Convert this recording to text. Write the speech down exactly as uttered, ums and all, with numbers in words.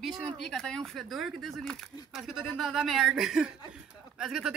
Bicho não pica, tá aí um fedor que Deus o livre. Parece que eu tô dentro da, da merda. Parece que eu tô